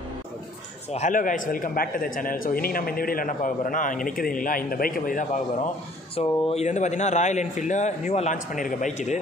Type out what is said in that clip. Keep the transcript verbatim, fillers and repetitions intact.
So hello guys, welcome back to the channel. So இன்றைக்கி நம்ம இந்த வீடியோவில் என்ன பார்க்க போகிறோம்னா, இங்கே நிற்குது இல்லைங்களா, இந்த பைக்கை பற்றி தான் பார்க்க போகிறோம். ஸோ இது வந்து பார்த்தீங்கன்னா ராயல் என்ஃபீல்டில் நியூவாக லான்ச் பண்ணியிருக்க பைக் இது.